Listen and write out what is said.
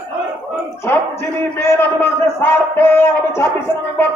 শ্রমজীবী মেহনতি মানুষের স্বার্থ আগামী 26শে নভেম্বর।